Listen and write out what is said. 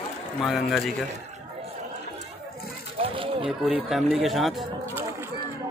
माँ गंगा जी का। ये पूरी फैमिली के साथ।